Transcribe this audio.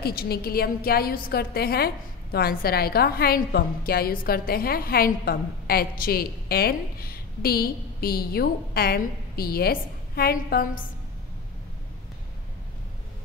खींचने के लिए हम क्या यूज़ करते हैं? तो आंसर आएगा हैंड पंप। क्या यूज़ करते हैं? Hand pump, HANDPUMPS, hand pumps.